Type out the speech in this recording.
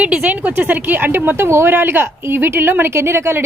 ఈ డిజైన్కి వచ్చేసరికి అంటే మొత్తం ఓవరాల్గా ఈ వీటిల్లో మనకి ఎన్ని రకాల?